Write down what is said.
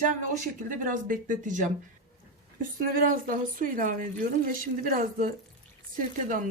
Ve o şekilde biraz bekleteceğim. Üstüne biraz daha su ilave ediyorum ve şimdi biraz da sirke damlatıyorum.